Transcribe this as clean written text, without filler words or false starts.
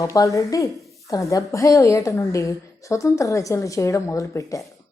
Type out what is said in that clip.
గోపాలరెడ్డి తన 70వ ఏట నుండి స్వతంత్ర రచనలు చేయడం మొదలుపెట్టారు.